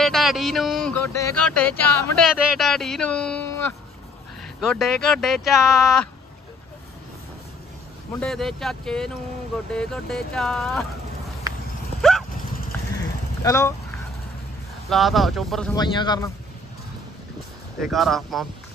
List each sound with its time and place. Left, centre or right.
0.0 s speech: centre
8.2 s speech: centre
12.0 s vehicle: centre
14.9 s speech: centre
15.7 s a man's voice: centre
17.7 s speech: centre